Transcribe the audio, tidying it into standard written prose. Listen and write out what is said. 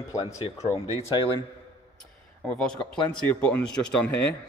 Plenty of chrome detailing. And we've also got plenty of buttons just on here.